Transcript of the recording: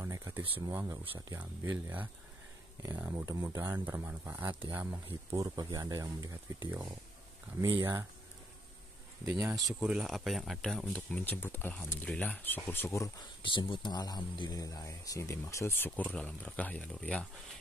Negatif semua nggak usah diambil ya. Ya, mudah-mudahan bermanfaat ya, menghibur bagi Anda yang melihat video kami ya. Intinya syukurilah apa yang ada untuk menjemput alhamdulillah, syukur-syukur dijemput nang alhamdulillah. Sing dimaksud syukur dalam berkah ya lur ya.